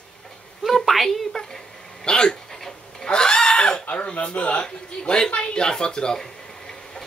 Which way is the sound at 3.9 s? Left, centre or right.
Left.